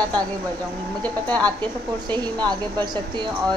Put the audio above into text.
आगे बढ़ जाऊँगी। मुझे पता है आपके सपोर्ट से ही मैं आगे बढ़ सकती हूँ और।